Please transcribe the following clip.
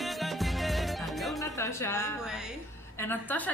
Hallo Natasha. Hoi. En Natasha.